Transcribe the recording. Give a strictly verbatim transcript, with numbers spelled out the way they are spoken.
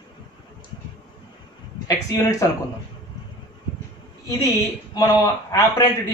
X units అనుకుందాం. ఇది మనం ఆపరెంట్.